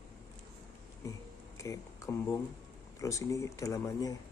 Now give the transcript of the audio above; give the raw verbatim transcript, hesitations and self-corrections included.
Nih, kayak kembung. Terus ini dalamannya.